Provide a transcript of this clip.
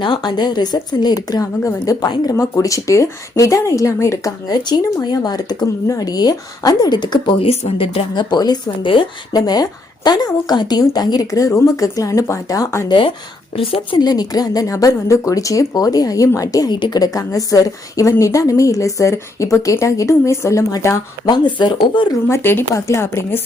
அந்த ரிசப்ஷன்ல இருக்கிற அவங்க வந்து பயங்கரமா குடிச்சிட்டு நிதானம் இல்லாம இருக்காங்க. சீனமாயா வாரத்துக்கு முன்னாடியே அந்த இடத்துக்கு போலீஸ் வந்துடுறாங்க. போலீஸ் வந்து நம்ம தனாவும் காத்தியும் தங்கியிருக்கிற ரூமை கேட்கலான்னு பார்த்தா அந்த ரிசப்ஷன்ல நிற்கிற அந்த நபர் வந்து குடிச்சு போதையாகி மட்டி ஆகிட்டு கிடக்காங்க. சார், இவன் நிதானமே இல்லை சார், இப்போ கேட்டால் எதுவுமே சொல்ல மாட்டான், வாங்க சார் ஒவ்வொரு ரூமா தேடி பார்க்கலாம் அப்படின்னு.